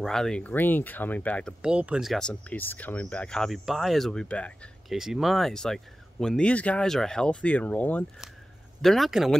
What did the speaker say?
Riley Greene coming back. The bullpen's got some pieces coming back. Javy Baez will be back. Casey Mize. Like, when these guys are healthy and rolling, they're not going to win.